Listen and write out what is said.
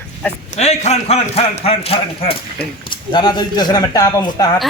এই খারান খারান খারান খারান খারান খারান, জানা তো দিতেছেন, আমি টাকা পাবো, টাকা।